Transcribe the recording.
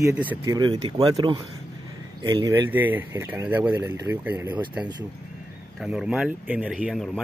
10 de septiembre de 24, el nivel del canal de agua del río Cañaveralejo está en su normal, energía normal.